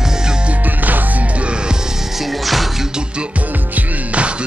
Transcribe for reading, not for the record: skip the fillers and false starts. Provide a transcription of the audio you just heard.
Who can put their hustle down? So I kick it with the OGs.